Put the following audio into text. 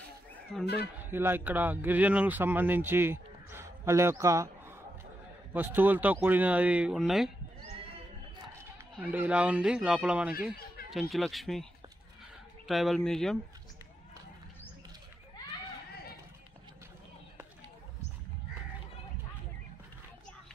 And ఇలా ఇక్కడ గిరిజనులకు సంబంధించి వాళ్ళ యొక్క వస్తువులతో కూడినవి ఉన్నాయి. అండ్ ఇలా ఉంది లోపల మనకి చెంచులక్ష్మి ట్రైబల్ మ్యూజియం.